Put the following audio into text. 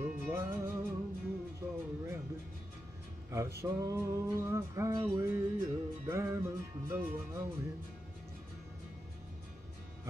Of wild wolves all around it. I saw a highway of diamonds with no one on it.